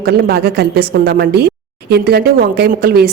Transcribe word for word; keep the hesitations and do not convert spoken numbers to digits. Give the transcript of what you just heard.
ముక్కల్ని బాగా కలిపేసుకుందామండి. ఎందుకంటే వంకాయ ముక్కలు వేసి.